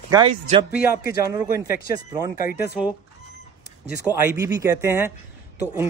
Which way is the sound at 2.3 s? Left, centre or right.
Left.